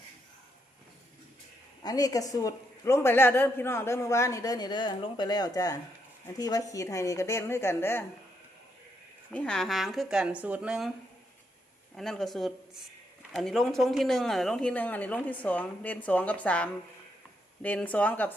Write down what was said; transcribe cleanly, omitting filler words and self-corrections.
อันนี้ก็สูตรลงไปแล้วเด้อพี่น้องเด้อเมื่อวานนี้เด้อนี่เด้อลงไปแล้วจ้าอันที่ว่าขีดให้นี่ก็เด่นคือกันเด้อ มีหาหางคือกันสูตรหนึ่ง อันนั้นก็สูตร อันนี้ลงทรงที่หนึ่งอ่ะลงที่หนึ่งอันนี้ลงที่สองเด่นสองกับสาม เด่นสองกับ